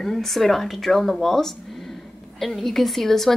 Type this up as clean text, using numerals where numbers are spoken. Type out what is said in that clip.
So we don't have to drill in the walls. And you can see this one.